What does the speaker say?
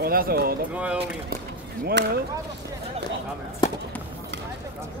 ¿Cómo se hace otro? 9-2 mío. 9-2. Dame.